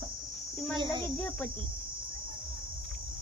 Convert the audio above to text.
ती मला लगेच झेपती.